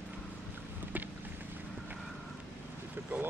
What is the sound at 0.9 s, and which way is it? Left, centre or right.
Boat, right.